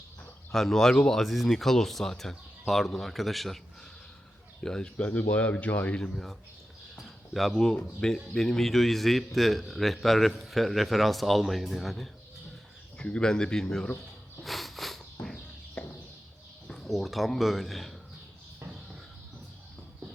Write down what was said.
Ha, Noel Baba Aziz Nikolas zaten. Pardon arkadaşlar. Ya ben de bayağı bir cahilim ya. Ya bu benim videoyu izleyip de rehber referans almayın yani. Çünkü ben de bilmiyorum. Ortam böyle.